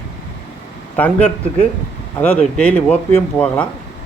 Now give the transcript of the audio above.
தங்கறதுக்கு, அதாவது டெய்லி ஓபியும் போகலாம்.